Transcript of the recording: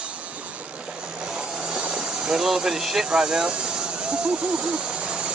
Doing a little bit of shit right now.